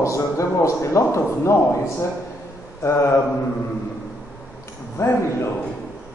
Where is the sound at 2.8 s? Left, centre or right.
Left.